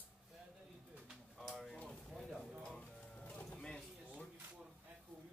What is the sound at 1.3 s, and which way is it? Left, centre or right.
Speech, centre.